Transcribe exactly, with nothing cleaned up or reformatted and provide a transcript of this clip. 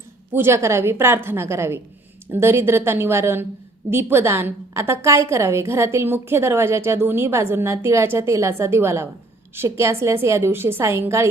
पूजा करावी, प्रार्थना करावी. दरिद्रता निवारण, दीपदान. आता काय करावे? घरातील मुख्य दरवाजाच्या दोन्ही बाजूंना तिळाच्या तेलाचा दिवा लावा. शक्य असल्यास या दिवशी सायंकाळी.